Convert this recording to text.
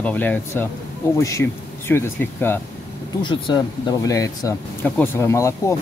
Добавляются овощи. Все это слегка тушится, добавляется кокосовое молоко.